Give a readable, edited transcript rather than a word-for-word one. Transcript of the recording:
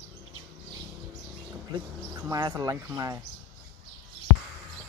កុំភ្លេចខ្មែរស្រឡាញ់ខ្មែរ។